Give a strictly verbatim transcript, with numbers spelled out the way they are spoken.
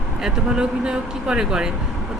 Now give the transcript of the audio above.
এত ভালো অভিনয় ও কী করে করে? ও।